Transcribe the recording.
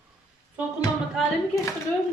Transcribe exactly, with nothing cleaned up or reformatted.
Son kullanma tarihi mi geçti? Ne öyle?